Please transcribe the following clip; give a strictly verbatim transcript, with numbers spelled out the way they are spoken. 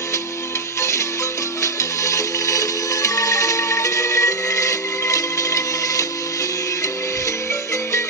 (no speech)